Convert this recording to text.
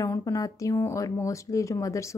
Round बनाती हूँ और मोस्टली जो मदर्स।